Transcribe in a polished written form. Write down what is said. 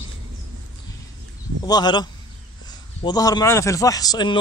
ظاهرة، وظهر معنا في الفحص انه.